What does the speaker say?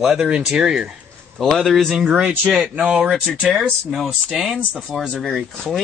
Leather interior. The leather is in great shape. No rips or tears, no stains. The floors are very clean.